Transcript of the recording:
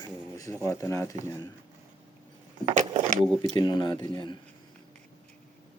So, susukatan natin yan. Gugupitin lang natin yan.